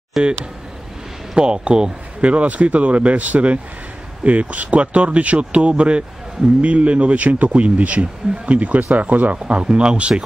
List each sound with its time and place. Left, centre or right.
0.2 s speech: centre
1.3 s speech: right